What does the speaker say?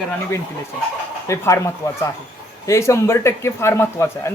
आणि व्हेंटिलेशन हे फार महत्त्वाचं आहे. हे 100% फार महत्त्वाचं आहे. आणि